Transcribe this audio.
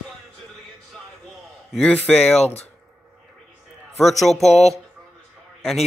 You failed. Virtual pole, and he